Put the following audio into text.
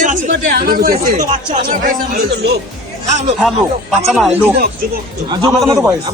হ্যাঁ, লোক, বাচ্চা না, লোক, আমাদের মতো বয়স।